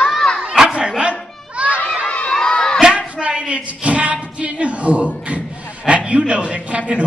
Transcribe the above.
I'm sorry, what? That's right, it's Captain Hook. And you know that Captain